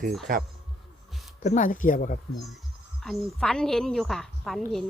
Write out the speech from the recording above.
ถือครับ เพิ่นมาจักเที่ยบ่ครับหมอ อันฝันเห็นอยู่ค่ะฝันเห็น